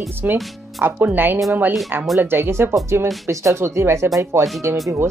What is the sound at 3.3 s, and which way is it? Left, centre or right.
Speech, right.